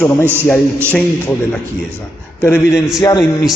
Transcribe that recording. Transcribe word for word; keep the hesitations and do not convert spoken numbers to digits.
Sono messi al centro della Chiesa per evidenziare il mistero.